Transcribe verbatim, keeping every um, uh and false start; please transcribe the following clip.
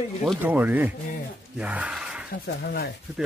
원통어리. 예. 야, 창살 하나에. 그때.